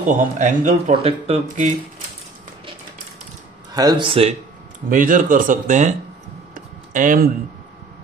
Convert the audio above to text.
को हम angle protector की हेल्प से मेजर कर सकते हैं। एम।